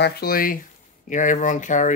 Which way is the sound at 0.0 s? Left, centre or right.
Left.